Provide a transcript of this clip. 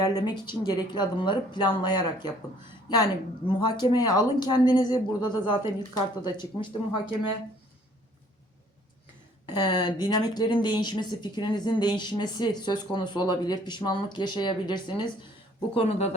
İlerlemek için gerekli adımları planlayarak yapın. Yani muhakemeye alın kendinizi. Burada da zaten ilk kartta da çıkmıştı muhakeme. Dinamiklerin değişmesi, fikrinizin değişmesi söz konusu olabilir. Pişmanlık yaşayabilirsiniz. Bu konuda da